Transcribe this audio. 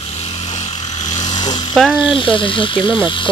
Bán cho thì sao kiếm mà.